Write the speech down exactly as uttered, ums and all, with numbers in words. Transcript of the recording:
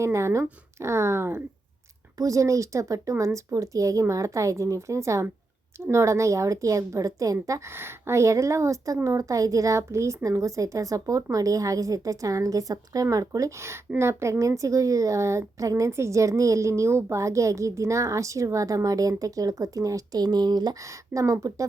ನಾನು ಪೂಜೆನ ಇಷ್ಟಪಟ್ಟು ಮನಸ್ಫೂರ್ತಿಯಾಗಿ ಮಾಡ್ತಾಯಿದ್ದೀನಿ ಫ್ರೆಂಡ್ಸ್. ನೋಡೋಣ ಯಾವ ರೀತಿಯಾಗಿ ಬರುತ್ತೆ ಅಂತ. ಯಾರೆಲ್ಲ ಹೊಸ್ದಾಗಿ ನೋಡ್ತಾ ಇದ್ದೀರಾ, ಪ್ಲೀಸ್ ನನಗೂ ಸಹಿತ ಸಪೋರ್ಟ್ ಮಾಡಿ, ಹಾಗೆ ಸಹಿತ ಚಾನಲ್ಗೆ ಸಬ್ಸ್ಕ್ರೈಬ್ ಮಾಡ್ಕೊಳ್ಳಿ. ನಾ ಪ್ರೆಗ್ನೆನ್ಸಿಗೂ ಪ್ರೆಗ್ನೆನ್ಸಿ ಜರ್ನಿಯಲ್ಲಿ ನೀವು ಭಾಗಿಯಾಗಿ ದಿನ ಆಶೀರ್ವಾದ ಮಾಡಿ ಅಂತ ಕೇಳ್ಕೊತೀನಿ ಅಷ್ಟೇ, ಇನ್ನೇನಿಲ್ಲ. ನಮ್ಮ ಪುಟ್ಟ.